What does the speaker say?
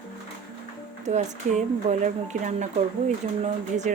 তো আজকে ব্রয়লার মুরগি রান্না করব, এই জন্য ভেজে।